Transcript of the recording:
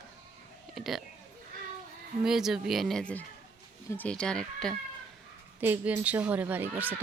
এটা মেজো বিয়ানের, এই যে এটা আরেকটা। তো এই বিয়ান শহরে বাড়ি করছে।